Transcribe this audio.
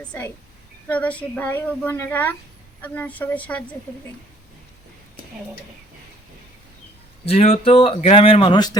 চাই। প্রবাসী ভাই ও বোনেরা, আপনারা সবাই সাহায্য করবেন। যেহেতু গ্রামের মানুষ।